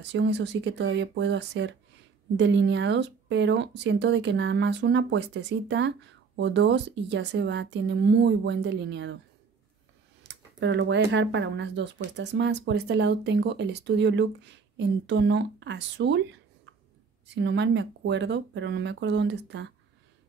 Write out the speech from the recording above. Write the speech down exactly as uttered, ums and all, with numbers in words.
Eso sí que todavía puedo hacer delineados, pero siento de que nada más una puestecita o dos y ya se va. Tiene muy buen delineado. Pero lo voy a dejar para unas dos puestas más. Por este lado tengo el Studio Look en tono azul. Si no mal me acuerdo, pero no me acuerdo dónde está.